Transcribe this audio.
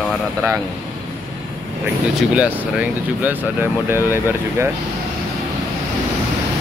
Warna terang. Ring 17, ring 17 ada model lebar juga.